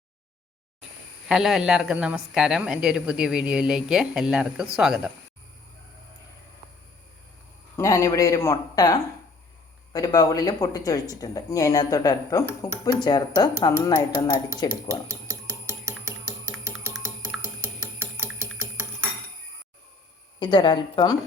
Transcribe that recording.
Hello, എല്ലാവർക്കും നമസ്കാരം. എന്റെ ഒരു പുതിയ വീഡിയോയിലേക്ക് എല്ലാവർക്കും സ്വാഗതം. ഞാനിവിടെ ഒരു മുട്ട ഒരു ബൗളിൽ പൊട്ടിച്ചൊഴിച്ചിട്ടുണ്ട്. ഇനി അതിനകത്തോട്ട് അല്പം ഉപ്പും ചേർത്ത് നന്നായിട്ടൊന്ന് അടിച്ചെടുക്കുകയാണ്. ഇതൊരല്പം.